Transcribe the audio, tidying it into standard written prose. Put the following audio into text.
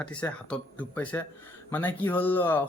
ফাটিছে, হাতত দুখ পাইছে। মানে কি হ'ল?